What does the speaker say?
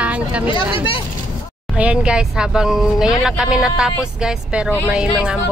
Kami guys. Ayan guys, habang ngayon lang kami natapos guys, pero may mga